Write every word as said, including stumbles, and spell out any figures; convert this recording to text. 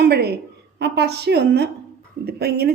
ആകുമ്പോഴേ ആ പശ ഒന്ന് ഇതിപ്പോൾ ഇങ്ങനെ.